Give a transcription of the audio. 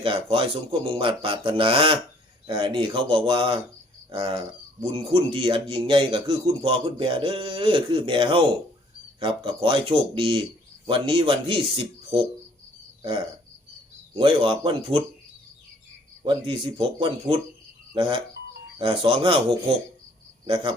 ก็ขอให้สมความมุ่งมั่นปรารถนา นี่เขาบอกว่า บุญคุณที่อันยิ่งใหญ่ก็คือคุณพ่อคุณแม่เด้อ คือแม่เฮาครับ ก็ขอให้โชคดี วันนี้วันที่ 16 หวยออกวันพุธ วันที่ 16 วันพุธนะฮะ 2566 นะครับ